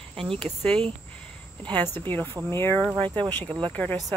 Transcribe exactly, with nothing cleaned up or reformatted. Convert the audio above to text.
And you can see it has the beautiful mirror right there where she could look at herself.